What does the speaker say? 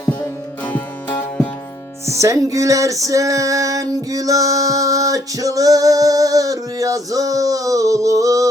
Sen gülersen gül açılır, yaz olur.